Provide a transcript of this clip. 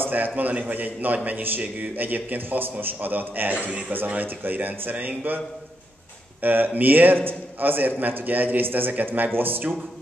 Azt lehet mondani, hogy egy nagy mennyiségű, egyébként hasznos adat eltűnik az analitikai rendszereinkből. Miért? Azért, mert ugye egyrészt ezeket megosztjuk.